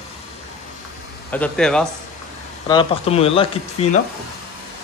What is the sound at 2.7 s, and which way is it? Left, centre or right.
A man's voice, centre.